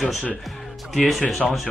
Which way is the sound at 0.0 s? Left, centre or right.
Centre.